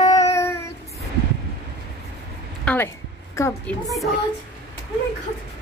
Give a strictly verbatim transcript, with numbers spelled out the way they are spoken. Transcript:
Allee, come inside. Oh my god. Oh my god.